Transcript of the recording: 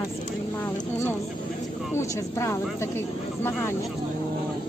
Приймали, ну, участь брали в таких змаганнях. Ну,